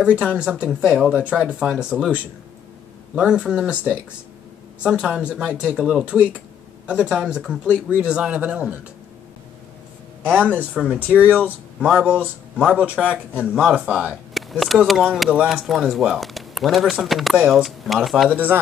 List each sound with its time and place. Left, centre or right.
0.0 s speech: centre
5.3 s speech: centre
10.3 s speech: centre
14.0 s a sound: centre
14.9 s speech: centre
15.2 s speech: centre
15.5 s speech: centre
18.3 s speech: right